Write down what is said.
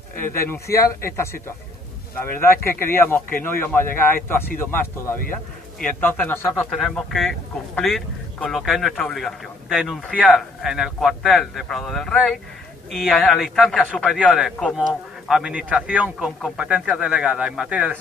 Denunciar esta situación. La verdad es que creíamos que no íbamos a llegar a esto, ha sido más todavía, y entonces nosotros tenemos que cumplir con lo que es nuestra obligación. Denunciar en el cuartel de Prado del Rey y a las instancias superiores como administración con competencias delegadas en materia de